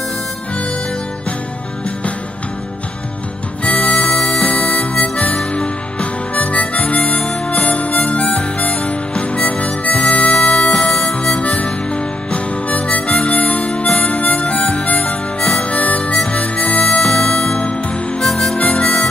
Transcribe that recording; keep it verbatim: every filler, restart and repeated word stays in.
(no speech)